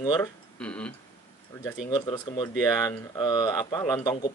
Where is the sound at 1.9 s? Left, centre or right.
Centre.